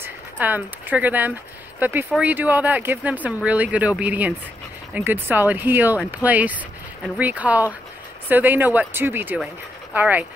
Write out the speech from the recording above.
Trigger them. But before you do all that, give them some really good obedience and good solid heel and place and recall so they know what to be doing. All right.